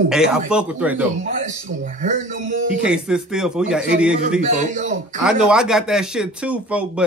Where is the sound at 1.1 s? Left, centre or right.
Right.